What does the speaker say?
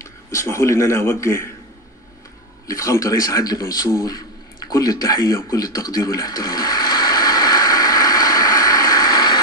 واسمحوا لي ان أنا أوجه لفخامة الرئيس عدلي منصور كل التحية وكل التقدير والاحترام.